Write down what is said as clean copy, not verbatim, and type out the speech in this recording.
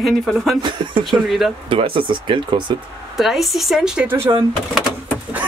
Handy verloren. Schon wieder. Du weißt, dass das Geld kostet? 30 Cent steht da schon.